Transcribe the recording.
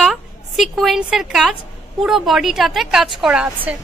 সিকোয়েন্সের কাজ, পুরো বডিটাতে কাজ করা আছে।